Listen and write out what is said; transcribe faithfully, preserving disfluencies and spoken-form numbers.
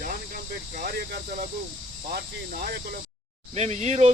జానకంపేట కార్యకర్తలకు, పార్టీ నాయకులకు మేము ఈ రోజు.